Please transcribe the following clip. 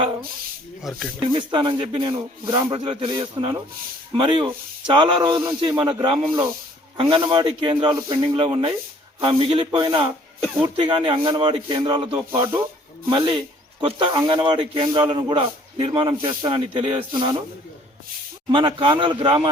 నిర్మిస్తానని చెప్పి నేను గ్రామ ప్రజలకు తెలియజేస్తున్నాను. మరియు చాలా రోజుల నుంచి మన గ్రామంలో అంగన్వాడీ కేంద్రాలు పెండింగ్లో ఉన్నాయి. ఆ మిగిలిపోయిన పూర్తిగాని అంగన్వాడీ కేంద్రాలతో పాటు మళ్ళీ కొత్త అంగన్వాడీ కేంద్రాలను కూడా నిర్మాణం చేస్తానని తెలియజేస్తున్నాను. మన కాన్గల్ గ్రామ.